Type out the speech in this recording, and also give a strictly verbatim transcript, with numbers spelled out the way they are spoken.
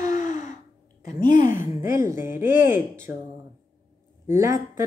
También del derecho. La